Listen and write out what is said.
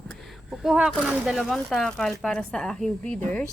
Kukuha ako ng dalawang takal para sa aking breeders.